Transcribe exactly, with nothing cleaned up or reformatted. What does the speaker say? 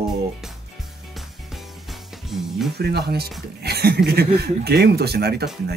うん、インフレが激しくてね、ゲームとして成り立ってない。